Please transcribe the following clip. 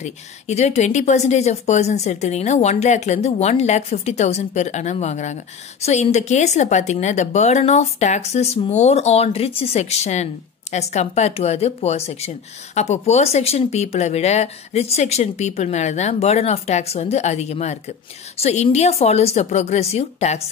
இதுவே 20% of persons எடுத்துக்கிட்டிங்கன்னா 1 லேக்லேருந்து 1,50,000 per annum வாங்குறாங்க. ஸோ இந்த கேஸில் பார்த்தீங்கன்னா the burden of tax is more on rich section as compared to அது poor section. அப்போ poor section பீப்புளை விட rich section people மேலே தான் burden of tax வந்து அதிகமாக இருக்குது. So India follows the progressive tax.